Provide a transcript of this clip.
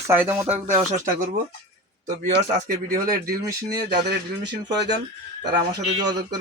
চাহিদা মোতাবেক দেওয়ার চেষ্টা করব। তো ভিউয়ার্স, আজকের ভিডিও হলো ড্রিল মেশিন নিয়ে। যাদের ড্রিল মেশিন প্রয়োজন তারা আমার সাথে যোগাযোগ করবেন।